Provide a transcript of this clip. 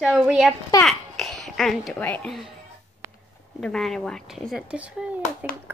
So we are back, and wait, no matter what, is it this way? I think.